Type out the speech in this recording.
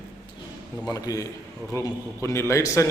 ఇంకా మనకి రూమ్ కొన్ని లైట్స్.